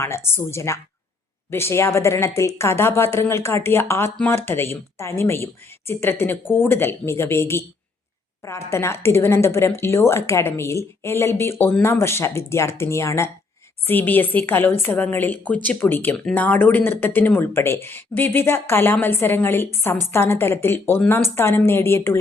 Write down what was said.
സൂചന. വിഷയാവതരണത്തിൽ കഥാപാത്രങ്ങൾ കാട്ടിയ ആത്മാർത്ഥതയും തനിമയും ചിത്രത്തിന് കൂടുതൽ മികവേകി. പ്രാർത്ഥന തിരുവനന്തപുരം ലോ അക്കാദമിയിൽ LLB ഒന്നാം വർഷ വിദ്യാർത്ഥിനിയാണ്. CBSE കലോത്സവങ്ങളിൽ കുച്ചിപ്പുടിക്കും നാടോടി നൃത്തത്തിനുമുൾപ്പെടെ വിവിധ കലാമത്സരങ്ങളിൽ സംസ്ഥാന തലത്തിൽ ഒന്നാം സ്ഥാനം നേടിയിട്ടുള്ള.